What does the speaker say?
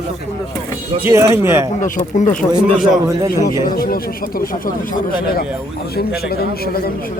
কি হয় মিয়া? 1500, 1500, 1500, 1600, 1700, 1700, 1800 টাকা, 1900 টাকা, 1900 টাকা, 1900।